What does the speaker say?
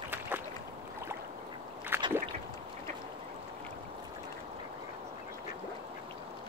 (no speech)